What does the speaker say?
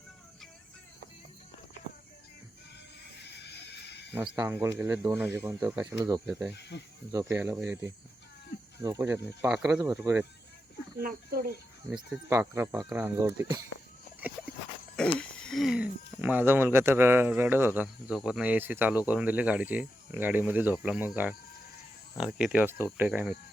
मस्त आंघोळ केले 2 वाजेपर्यंत. कशाला झोप येत आहे? झोप यायला पाहिजे ती, झोपच येत नाही. पाखरंच भरपूर आहेत. नुसतीच पाखरा पाखरा अंगावरती. माझा मुलगा तर रडत होता, झोपत नाही. AC चालू करून दिली गाडीची, गाडीमध्ये झोपला. मग आता किती वाजता उठतोय काय माहीत.